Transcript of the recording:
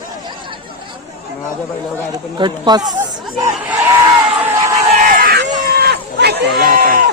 माझ्या बैलावर गाडी पण. कटपास.